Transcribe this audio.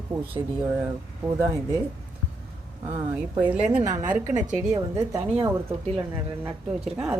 பூ செடியோட பூ தான் இது. இப்போ இதுலேருந்து நான் நறுக்கின செடியை வந்து தனியாக ஒரு தொட்டியில் நட்டு வச்சுருக்கேன். அது.